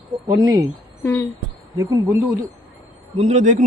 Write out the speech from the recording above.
অন্নি। দেখুন বন্ধুরা দেখুন।